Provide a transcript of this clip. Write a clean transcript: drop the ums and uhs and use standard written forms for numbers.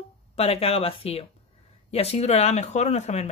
para que haga vacío. Y así durará mejor nuestra mermelada.